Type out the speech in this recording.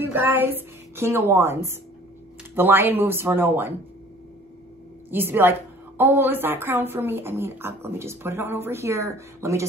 You guys, King of Wands. The lion moves for no one. Used to be like, oh, is that crown for me? I mean, let me just put it on over here. Let me just